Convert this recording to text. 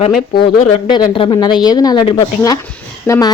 நேரமே போதும். 2-2.5 மணி நேரம். எதனால அப்படின்னு பார்த்தீங்கன்னா, நம்ம